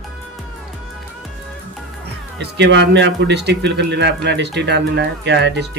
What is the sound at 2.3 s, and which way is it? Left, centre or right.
Speech, right.